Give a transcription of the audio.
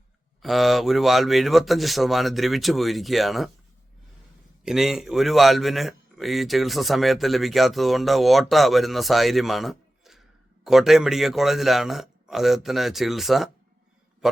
ഒരു വാൽവ് 75% ദ്രവിച്ചു പോയിരിക്കുകയാണ്. ഇനി ഒരു വാൽവിന് ഈ ചികിത്സ സമയത്ത് ലഭിക്കാത്തതുകൊണ്ട് ഓട്ട വരുന്ന സാഹചര്യമാണ്. കോട്ടയം മെഡിക്കൽ കോളേജിലാണ് അദ്ദേഹത്തിന് ചികിത്സ.